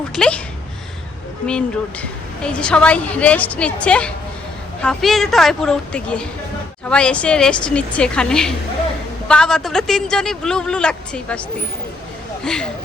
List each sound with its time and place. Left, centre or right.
0.2 s a woman's voice: centre
1.5 s a woman's voice: centre